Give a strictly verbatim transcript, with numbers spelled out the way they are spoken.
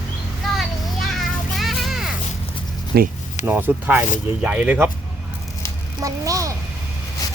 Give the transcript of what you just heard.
หน่อนี้ยาวมาก นี่หน่อสุดท้ายนี่ใหญ่ๆเลยครับ เหมือนแม่